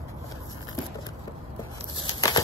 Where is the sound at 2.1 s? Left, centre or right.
Centre.